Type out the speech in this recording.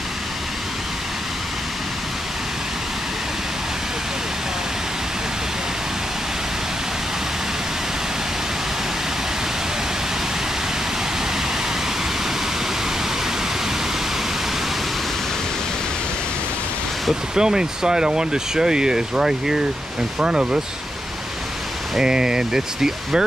But the filming site I wanted to show you is right here in front of us, and it's the very